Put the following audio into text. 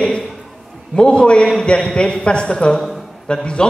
Mogen wij een identiteit vestigen dat bijzonder.